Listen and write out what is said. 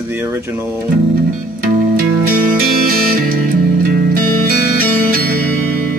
The original.